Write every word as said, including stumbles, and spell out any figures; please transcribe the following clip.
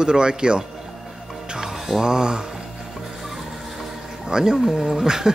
보도록 할게요. 자, 와, 안녕.